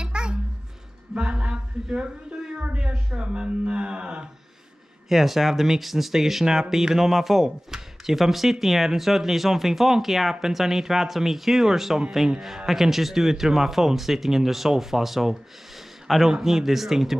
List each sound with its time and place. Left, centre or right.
0.0 s a sound: right
1.9 s a woman's voice: right
3.2 s music: right
5.1 s speech: centre